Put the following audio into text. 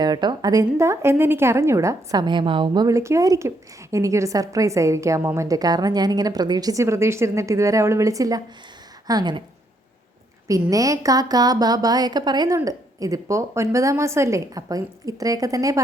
കേട്ടോ. അതെന്താ എന്നെനിക്കറിഞ്ഞൂടാ. സമയമാവുമ്പോൾ വിളിക്കുമായിരിക്കും. എനിക്കൊരു സർപ്രൈസ് ആയിരിക്കും ആ മൊമെൻറ്റ്. കാരണം ഞാനിങ്ങനെ പ്രതീക്ഷിച്ച് പ്രതീക്ഷിച്ചിരുന്നിട്ട് ഇതുവരെ അവൾ വിളിച്ചില്ല. അങ്ങനെ പിന്നെ കാക്ക ബാബ ഒക്കെ പറയുന്നുണ്ട്. ഇതിപ്പോൾ 9-ാം മാസമല്ലേ, അപ്പം ഇത്രയൊക്കെ തന്നെ.